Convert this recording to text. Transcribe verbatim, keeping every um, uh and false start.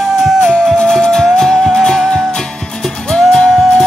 (no speech)